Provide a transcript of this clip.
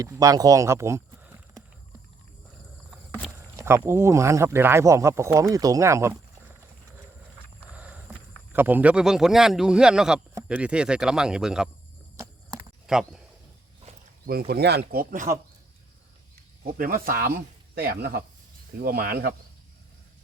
บางคลองครับผม ครับอู้หมานครับได้หลายพร้อมครับประคอมีโตมงามครับ ครับผมเดี๋ยวไปเบิ่งผลงานอยู่เฮือนเนาะครับเดี๋ยวดิเทใส่กระมังให้เบิ่งครับ ครับ เบิ่งผลงานกบนะครับ กบเดี๋ยวมาสามแต้มนะครับ ถือว่าหมานครับ